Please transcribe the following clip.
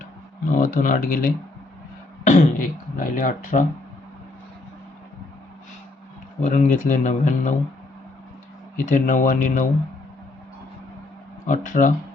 नवातून आठ गेले एक, राहिले 18. वरून घेतले 99. इथे नऊ आणि नऊ 18.